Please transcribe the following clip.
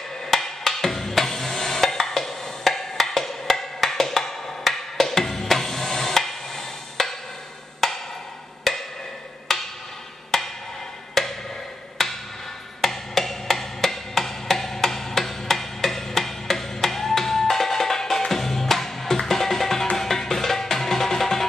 (no speech)